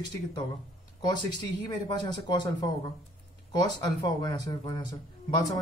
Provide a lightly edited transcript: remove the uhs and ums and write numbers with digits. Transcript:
60 कितना होगा, कॉस 60 ही मेरे पास यहाँ से कॉस अल्फा होगा, कॉस अल्फा होगा यहाँ से, बात समझ।